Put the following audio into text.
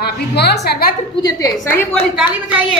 विद्वान सर्वत्र पूजते, सही बोली, ताली बजाइए।